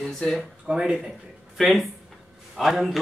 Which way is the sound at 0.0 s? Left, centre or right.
Centre.